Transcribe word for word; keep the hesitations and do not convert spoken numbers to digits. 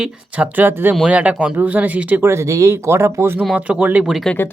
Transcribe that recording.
ছাত্রছাত্রীদের মনে একটা কনফিউশনের সৃষ্টি করেছে যে এই কটা প্রশ্ন মাত্র করলেই পরীক্ষার ক্ষেত্রে।